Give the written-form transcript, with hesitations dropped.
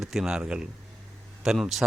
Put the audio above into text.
நிறுத்தினார்கள். தன்.